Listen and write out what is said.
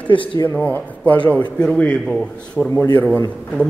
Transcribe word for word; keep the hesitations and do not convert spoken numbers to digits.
Жидкости, но, пожалуй, впервые был сформулирован.